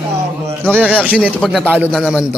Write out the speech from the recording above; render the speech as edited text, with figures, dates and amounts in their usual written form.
Ano kaya reaction nito pag natalo na naman to?